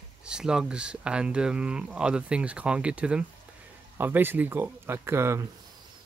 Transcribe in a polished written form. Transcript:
Slugs and other things can't get to them. I've basically got like